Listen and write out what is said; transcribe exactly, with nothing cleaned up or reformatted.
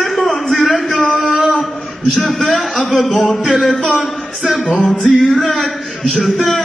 Mon direct, je fais avec mon téléphone, c'est mon direct. Je fais.